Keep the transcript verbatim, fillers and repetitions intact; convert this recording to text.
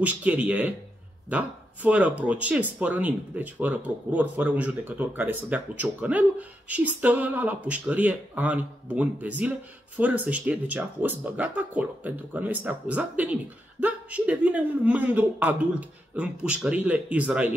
Pușcherie, da? Fără proces, fără nimic. Deci fără procuror, fără un judecător care să dea cu ciocănelul și stă ăla la pușcărie ani buni de zile, fără să știe de ce a fost băgat acolo, pentru că nu este acuzat de nimic. Da? Și devine un mândru adult în pușcăriile israeliene.